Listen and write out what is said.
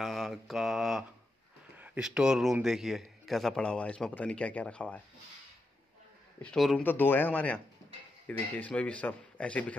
का store room देखिए कैसा पड़ा हुआ है, इसमें पता नहीं क्या क्या रखा हुआ है। स्टोर रूम तो दो है हमारे यहाँ, ये देखिए इसमें भी सब ऐसे बिखरा।